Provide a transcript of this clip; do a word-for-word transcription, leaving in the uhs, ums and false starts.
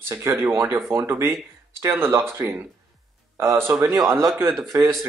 secure you want your phone to be, stay on the lock screen. Uh, so when you unlock your face